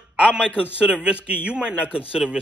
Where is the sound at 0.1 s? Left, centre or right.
Right.